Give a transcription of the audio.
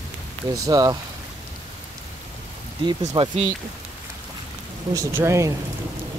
Is deep as my feet. Where's the drain?